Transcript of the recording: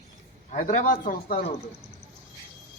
हैदराबाद संस्थान होतं.